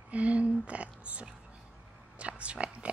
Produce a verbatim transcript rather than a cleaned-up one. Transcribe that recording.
And that sort of tucks right there.